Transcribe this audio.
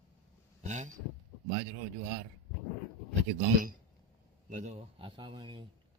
હે, બાજરો, જુવાર, પછી ઘઉં, બધો આસામણી.